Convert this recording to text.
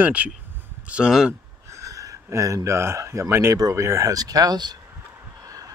Country, son. And yeah, my neighbor over here has cows.